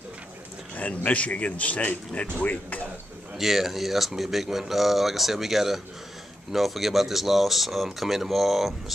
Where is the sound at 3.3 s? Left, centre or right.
Centre.